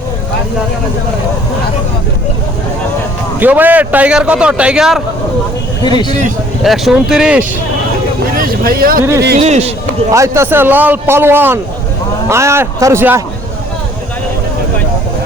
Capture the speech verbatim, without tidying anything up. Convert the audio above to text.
কি ভাই, টাইগার কত? টাইগার তিরিশ, একশো উনত্রিশ, তিরিশ, তিরিশ। আইতাছে লাল পালোয়ান, আয় আয় কারুসি আয়।